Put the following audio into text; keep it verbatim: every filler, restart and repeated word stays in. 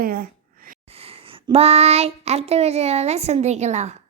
பாய், அடுத்த வீடியோவில் சந்திக்கலாம்.